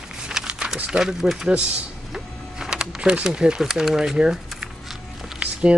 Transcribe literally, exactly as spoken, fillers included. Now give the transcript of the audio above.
I started with this tracing paper thing right here. Scanned.